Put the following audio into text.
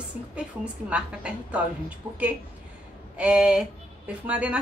Cinco perfumes que marcam território, gente, porque perfumaria.